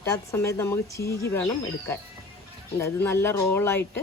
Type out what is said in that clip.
പറ്റാത്ത സമയത്ത് നമുക്ക് ചീകി വേണം എടുക്കാൻ. ഇത് നല്ല റോളായിട്ട്.